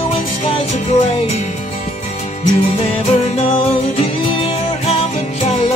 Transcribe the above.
When skies are grey. You'll never know, dear, how much I love.